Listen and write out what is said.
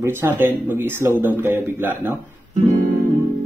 Bridge natin, mag-slow down kayo bigla, no?